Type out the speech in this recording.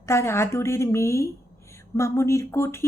তার আদরের মেয়ে মামনির কঠিন।